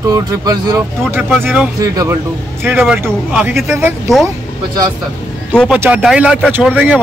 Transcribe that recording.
2000 2000 322 322। आखिर कितने तक? 250 तक। 250, 2.5 लाख तक छोड़ देंगे।